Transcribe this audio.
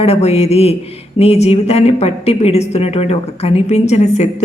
మాట్లాడబోయేది నీ జీవితాన్ని పట్టి పీడిస్తున్నటువంటి ఒక కనిపించని శత్రు.